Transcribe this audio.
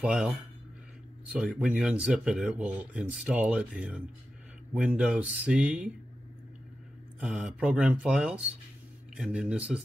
File. So when you unzip it, it will install it in Windows C, Program Files, and then this is